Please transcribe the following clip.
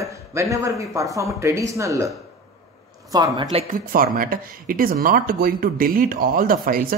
Whenever we perform a traditional format like quick format, it is not going to delete all the files.